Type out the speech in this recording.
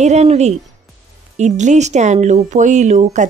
ఐరన్వి idli స్టాండ్లు, పొయ్యిలు,